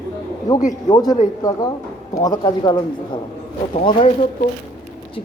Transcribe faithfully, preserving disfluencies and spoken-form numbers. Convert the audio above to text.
여기 요절에 있다가 동화사까지 가는 사람, 또 동화사에서 또.